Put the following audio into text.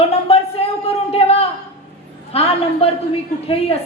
तो number save करून ठेवा. हा नंबर तुम्ही कुठेही.